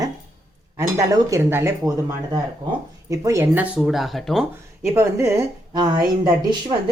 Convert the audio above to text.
அந்த அளவுக்கு இருந்தாலே போதுமானதாக இருக்கும். இப்போ எண்ணெய் சூடாகட்டும். இப்போ வந்து இந்த டிஷ் வந்து